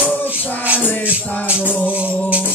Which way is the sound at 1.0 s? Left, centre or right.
Right.